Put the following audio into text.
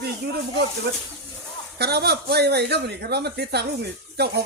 อยู่ด้วยมันก็จะคันเอามาไว้ไว้เด้อมื้อนี้คันว่ามันติดสากลูกนี่เจ้าเขา